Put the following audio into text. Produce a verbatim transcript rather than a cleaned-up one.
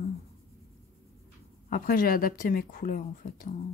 Après, j'ai adapté mes couleurs en fait. Hein.